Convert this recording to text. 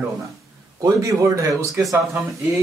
होना। कोई भी वर्ड है उसके साथ हम ए।